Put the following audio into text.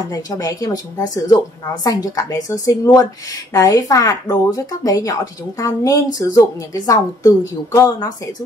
Dành cho bé khi mà chúng ta sử dụng, nó dành cho cả bé sơ sinh luôn. Đấy, và đối với các bé nhỏ thì chúng ta nên sử dụng những cái dòng từ hữu cơ, nó sẽ giúp.